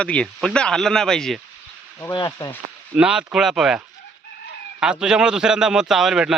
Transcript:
घे, फक्त हल्लं नाही पाहिजे. हो, असं आहे. नाद खुळा पव्या. आज तुझ्यामुळे दुसऱ्यांदा मध चावायला भेटणार.